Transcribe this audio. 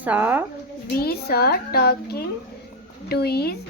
We saw talking to his.